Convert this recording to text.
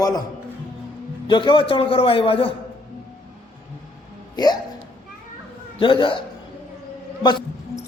હાલો, જો કેવો ચણ કરવા આવ્યા જો. એ જો જો બસ.